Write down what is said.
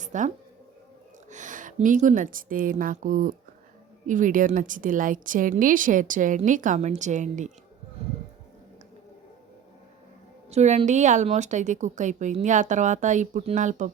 మీకు నచ్చితే, నాకు ఈ వీడియో నచ్చితే లైక్ చేయండి, షేర్ చేయండి, కామెంట్ చేయండి. చూడండి, ఆల్మోస్ట్ అయితే కుక్ అయిపోయింది. ఆ తర్వాత ఈ పుట్నాల పప్పు.